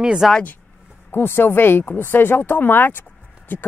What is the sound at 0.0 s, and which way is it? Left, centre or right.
Speech, centre.